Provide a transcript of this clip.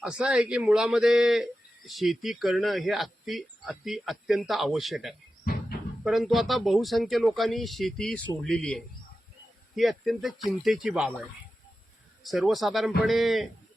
असं आहे की मुळामध्ये शेती करणं हे अति अति अत्यंत आवश्यक आहे, परंतु आता बहुसंख्य लोकांनी शेती सोडलेली आहे. ही अत्यंत चिंतेची बाब आहे. सर्वसाधारणपणे.